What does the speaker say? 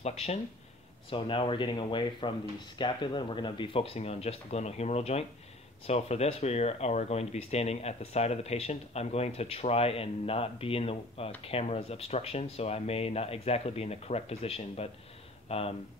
Flexion. So now we're getting away from the scapula and we're going to be focusing on just the glenohumeral joint. So for this, we are going to be standing at the side of the patient. I'm going to try and not be in the camera's obstruction, so I may not exactly be in the correct position, but